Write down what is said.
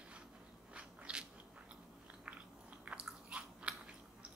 (no speech)